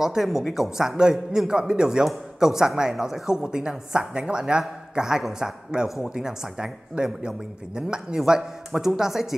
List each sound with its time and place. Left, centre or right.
0.0 s a man's voice: centre
8.2 s speech: centre